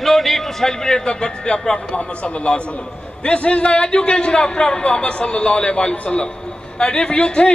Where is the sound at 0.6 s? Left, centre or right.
Centre.